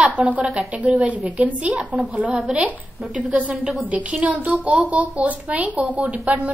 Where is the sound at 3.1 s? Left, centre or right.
Right.